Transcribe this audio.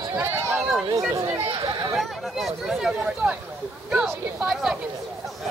Go! 5 seconds.